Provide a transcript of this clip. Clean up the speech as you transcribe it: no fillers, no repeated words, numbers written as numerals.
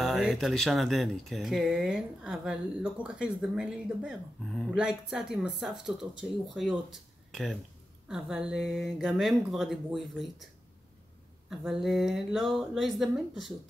את אלישע נדני, כן. כן, אבל לא כל כך הזדמן לי לדבר. אולי קצת עם הסבתות עוד שהיו חיות. כן. אבל גם הם כבר דיברו עברית. אבל לא הזדמן פשוט.